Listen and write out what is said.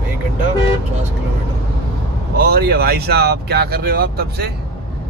1 घंटा 50 किलोमीटर। और ये भाई साहब क्या कर रहे हो आप तब से?